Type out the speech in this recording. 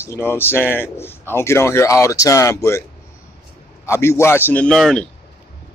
You know what I'm saying? I don't get on here all the time, but I be watching and learning.